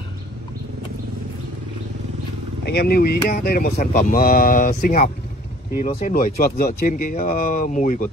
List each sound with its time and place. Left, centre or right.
2.6 s speech: left